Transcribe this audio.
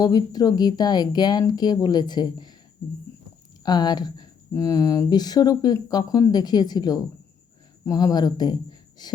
পবিত্র গীতায় জ্ঞান কে বলেছে? আর বিশ্বরূপী কখন দেখিয়েছিল মহাভারতে?